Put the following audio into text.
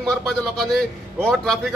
मारपाच्या लोकांनी हो ट्राफिक.